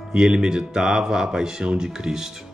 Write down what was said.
E ele meditava a paixão de Cristo.